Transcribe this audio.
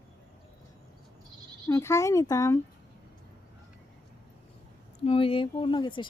আমি খাই নিতাম। ওই যে পূর্ণ গেছে।